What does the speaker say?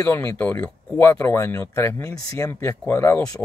Dormitorios, 4 baños, 3.100 pies cuadrados.